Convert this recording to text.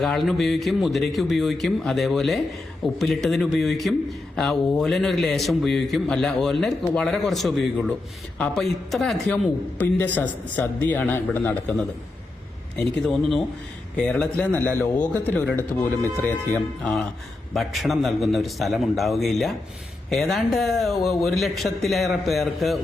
കാളിന് ഉപയോഗിക്കും, മുതിരയ്ക്ക് ഉപയോഗിക്കും, അതേപോലെ ഉപ്പിലിട്ടതിന് ഉപയോഗിക്കും, ഓലനൊരു ലേശം ഉപയോഗിക്കും. അല്ല, ഓലന് വളരെ കുറച്ച് ഉപയോഗിക്കുള്ളൂ. അപ്പോൾ ഇത്ര അധികം ഉപ്പിന്റെ സദ്യയാണ് ഇവിടെ നടക്കുന്നത്. എനിക്ക് തോന്നുന്നു കേരളത്തിലെന്നല്ല ലോകത്തിലൊരിടത്ത് പോലും ഇത്രയധികം ഭക്ഷണം നൽകുന്ന ഒരു സ്ഥലമുണ്ടാവുകയില്ല. ഏതാണ്ട് 1 ലക്ഷത്തിലേറെ പേർക്ക്.